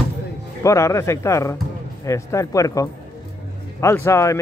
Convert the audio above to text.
Para receptar está el puerco. Alza.